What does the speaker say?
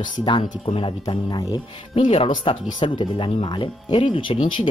Antiossidanti come la vitamina E, migliora lo stato di salute dell'animale e riduce l'incidenza.